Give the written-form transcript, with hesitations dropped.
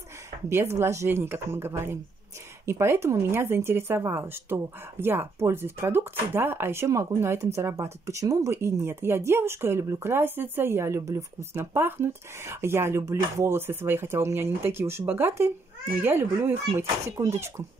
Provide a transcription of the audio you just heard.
Без вложений, как мы говорим. И поэтому меня заинтересовало, что я пользуюсь продукцией, да, а еще могу на этом зарабатывать. Почему бы и нет? Я девушка, я люблю краситься, я люблю вкусно пахнуть, я люблю волосы свои, хотя у меня не такие уж и богатые, но я люблю их мыть. Секундочку.